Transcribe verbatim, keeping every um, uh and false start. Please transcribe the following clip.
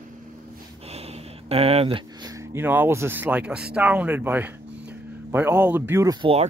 And, you know, I was just like astounded by, by all the beautiful.